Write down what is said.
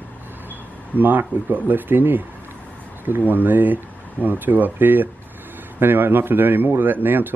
mark we've got left in here. Little one there, one or two up here. Anyway, I'm not going to do any more to that now until